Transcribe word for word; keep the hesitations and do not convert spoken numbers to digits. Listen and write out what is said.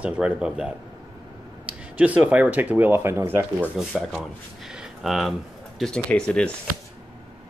Stems right above that. Just so if I ever take the wheel off, I know exactly where it goes back on. Um, just in case it is.